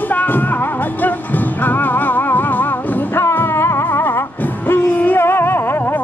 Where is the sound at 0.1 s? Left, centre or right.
Left.